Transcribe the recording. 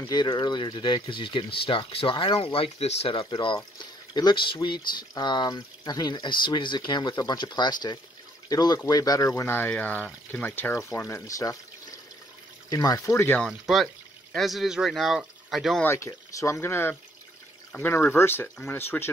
Gator earlier today because he's getting stuck. So I don't like this setup at all. It looks sweet. I mean, as sweet as it can with a bunch of plastic. It'll look way better when I can like terraform it and stuff in my 40 gallon. But as it is right now, I don't like it. So I'm gonna reverse it. I'm gonna switch it.